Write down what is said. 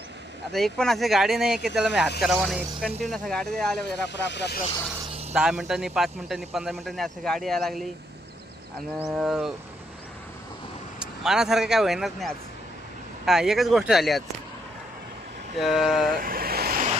आता एक पण अशी गाडी नाही की त्याला मी हात करावा नाही. कंटिन्यू असं गाडी आल्या, रप रप रप रप, 10 मिनिटांनी, 5 मिनिटांनी, 15 मिनिटांनी असं गाडी यायला लागली आणि मनासारखं काय होईनाच नाही आज. हां, एकच गोष्ट झाली आज.